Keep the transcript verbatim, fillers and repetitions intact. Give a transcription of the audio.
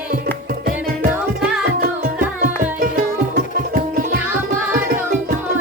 প্রেমের নৌকা দোলাইও। তুমি আমার।